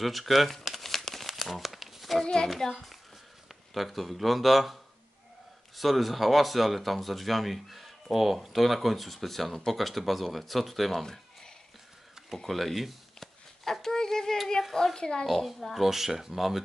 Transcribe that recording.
Książeczkę. O, tak to wygląda. Sorry za hałasy, ale tam za drzwiami. O, to na końcu specjalną. Pokaż te bazowe. Co tutaj mamy? Po kolei. A tu nie wiem, jak on się nazywa. O, proszę, mamy.